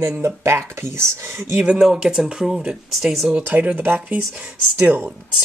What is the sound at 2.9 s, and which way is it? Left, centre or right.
Speech, centre.